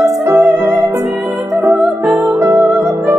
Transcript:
Свете трудно.